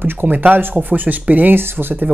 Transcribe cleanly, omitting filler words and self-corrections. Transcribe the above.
De comentários qual foi sua experiência, se você teve